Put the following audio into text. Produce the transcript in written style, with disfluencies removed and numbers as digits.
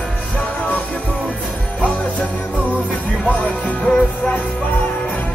Shine off your boots, polish up your moves if you wanna keep her satisfied.